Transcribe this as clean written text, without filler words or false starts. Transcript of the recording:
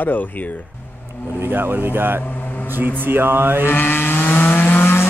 Here. What do we got? What do we got? GTI.